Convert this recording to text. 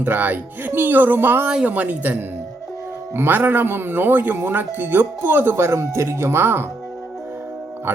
நீ ஒரு மாய மனிதன். மரணமும் நோயும் உனக்கு எப்போது வரும் தெரியுமா?